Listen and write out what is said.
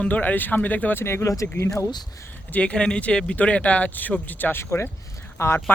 সুন্দর। আর এই সামনে দেখতে পাচ্ছেন এগুলো হচ্ছে গ্রিন হাউস, যে এখানে নিচে ভিতরে এটা সবজি চাষ করে। আর।